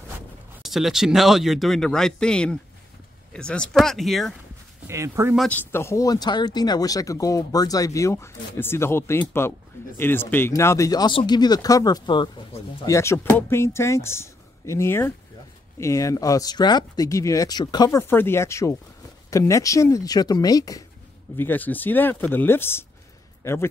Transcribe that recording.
Just to let you know you're doing the right thing, is this front here, and pretty much the whole entire thing. I wish I could go bird's eye view and see the whole thing, but it is big. Now they also give you the cover for the extra propane tanks in here and a strap. They give you an extra cover for the actual connection that you have to make. If you guys can see that, for the lifts, everything.